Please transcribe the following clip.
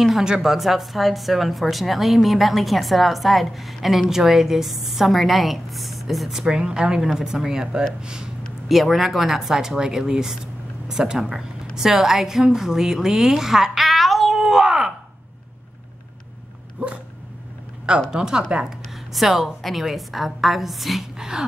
100 bugs outside, so unfortunately, me and Bentlee can't sit outside and enjoy these summer nights. Is it spring? I don't even know if it's summer yet, but yeah, we're not going outside till like at least September. So I completely had, ow! Oh, don't talk back. So anyways, I was saying,